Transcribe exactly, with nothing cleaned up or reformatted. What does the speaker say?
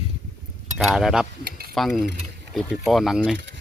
การระดับฟังที่พี่ป้อหนังนี่